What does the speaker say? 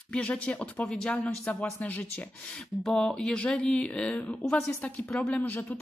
Bierzecie odpowiedzialność za własne życie, bo jeżeli u Was jest taki problem, że tutaj